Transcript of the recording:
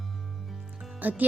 અત્યારે.